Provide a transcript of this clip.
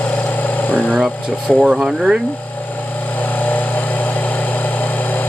Bring her up to 400.